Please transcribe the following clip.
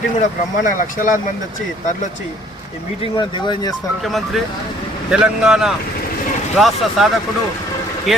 Meeting కూడా బ్రహ్మాండంగా లక్షలాది మంది వచ్చి తరలొచ్చి ఈ మీటింగ్ కూడా దిగువరం చేస్తారు. ముఖ్యమంత్రి, తెలంగాణ రాష్ట్ర సాధకుడు కె.